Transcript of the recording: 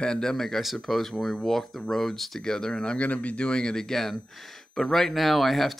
Pandemic, I suppose, when we walked the roads together, and I'm going to be doing it again. But right now I have